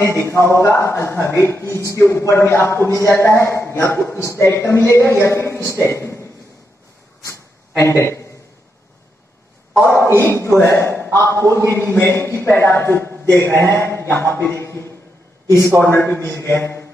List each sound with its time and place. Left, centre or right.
0.0 s a man's voice: left
7.8 s a man's voice: left
10.1 s a man's voice: left